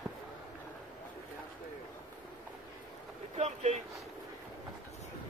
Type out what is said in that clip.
Here come, Chase.